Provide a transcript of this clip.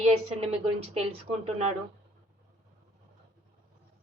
చేస్తుండే, మీ గురించి తెలుసుకుంటున్నాడు.